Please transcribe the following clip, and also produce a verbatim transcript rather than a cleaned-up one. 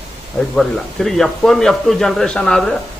ಇದು ಬರಿಲ್ಲ. ತಿರುಗಿ F one F two generation ಆದರೆ.